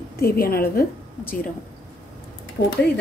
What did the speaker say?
தேவையான அளவு ஜீரகம் போட்டு இதை